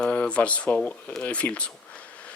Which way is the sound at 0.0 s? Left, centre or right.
Centre.